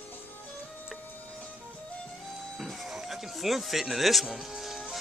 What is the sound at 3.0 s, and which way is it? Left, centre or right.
Music, centre.